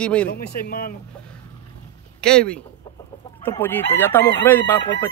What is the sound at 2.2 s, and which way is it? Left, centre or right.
Speech, centre.